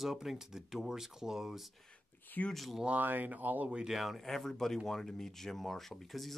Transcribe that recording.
Opening to the doors closed, huge line all the way down. Everybody wanted to meet Jim Marshall because he's